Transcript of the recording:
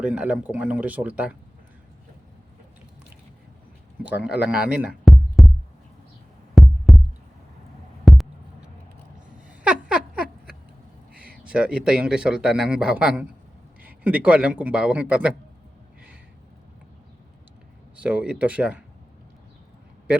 Rin alam kung anong resulta. Mukhang alanganin ah. So ito yung resulta ng bawang. Hindi ko alam kung bawang pa to. So ito siya. Pero